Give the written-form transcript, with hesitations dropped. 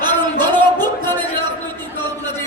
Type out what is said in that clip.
কারণ গণ অভ্যুত্থানে যে রাজনৈতিক দলগুলো যে